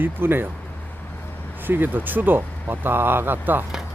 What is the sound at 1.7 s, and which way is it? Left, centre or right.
Speech, right.